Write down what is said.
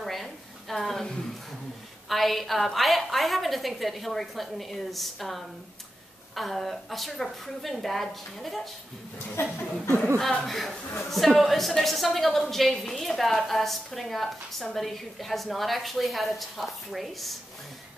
Ran. I happen to think that Hillary Clinton is a sort of a proven bad candidate. So there's something a little JV about us putting up somebody who has not actually had a tough race.